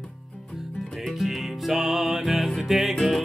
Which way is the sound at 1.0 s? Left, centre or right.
Centre.